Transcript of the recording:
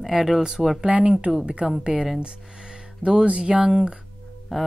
Adults who are planning to become parents, those young